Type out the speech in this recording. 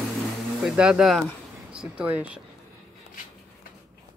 Cuidar da situation.